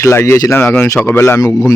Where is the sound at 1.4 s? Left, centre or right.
Left.